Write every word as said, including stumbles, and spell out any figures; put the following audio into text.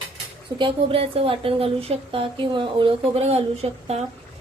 सुक्या खोबऱ्याचं वाटण घालू शकता किंवा ओलं खोबरं घालू शकता.